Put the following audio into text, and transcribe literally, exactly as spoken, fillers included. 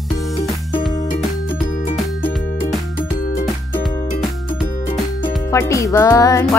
forty-one.